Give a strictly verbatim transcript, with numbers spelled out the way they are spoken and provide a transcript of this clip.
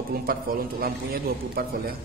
puluh empat volt, untuk lampunya dua puluh empat volt ya.